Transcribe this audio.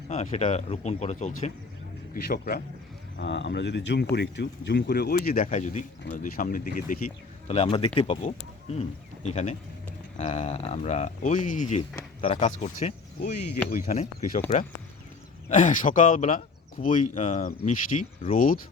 হ্যাঁ, সেটা রোপণ করা চলছে কৃষকরা। আমরা যদি জুম করি, একটু জুম করে ওই যে দেখায়, যদি আমরা যদি সামনের দিকে দেখি তাহলে আমরা দেখতে পাবো। এখানে আমরা ওই যে তারা কাজ করছে, ওই যে ওইখানে কৃষকরা। সকালবেলা খুবই মিষ্টি রোদ।